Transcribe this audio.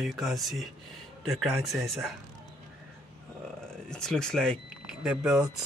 You can see the crank sensor. It looks like the belt.